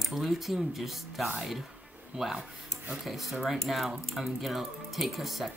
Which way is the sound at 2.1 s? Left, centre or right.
Centre.